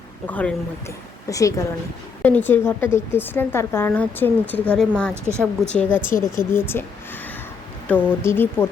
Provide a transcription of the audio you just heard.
ঘরের মধ্যে, তো সেই কারণে। তো নিচের ঘরটা দেখতে এসেছিলাম, তার কারণ হচ্ছে নিচের ঘরে মা আজকে সব গুছিয়ে গাছিয়ে রেখে দিয়েছে। তো দিদি।